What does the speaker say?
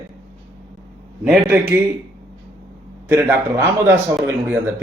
நேற்றைக்கு திரு டாக்டர் ராமதாஸ் அவர்களுடைய அந்த